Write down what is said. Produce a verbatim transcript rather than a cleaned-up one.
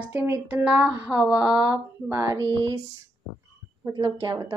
रास्ते में इतना हवा, बारिश, मतलब क्या बताऊँ।